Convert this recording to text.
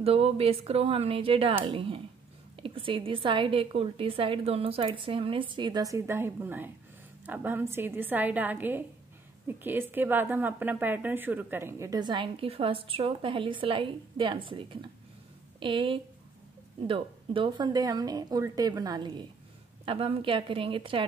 दो बेस रो हमने ये डाल ली हैं, एक सीधी साइड एक उल्टी साइड, दोनों साइड से हमने सीधा सीधा ही बुना है। अब हम सीधी साइड आगे देखिए, इसके बाद हम अपना पैटर्न शुरू करेंगे। डिज़ाइन की फर्स्ट रो पहली सिलाई ध्यान से देखना। 1 2, दो फंदे हमने उल्टे बना लिए। अब हम क्या करेंगे, थ्रेड।